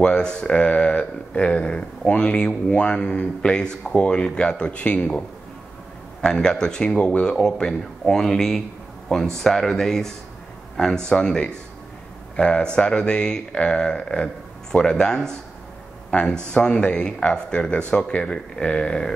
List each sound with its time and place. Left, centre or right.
0.0 s speech: centre
6.2 s a man's voice: centre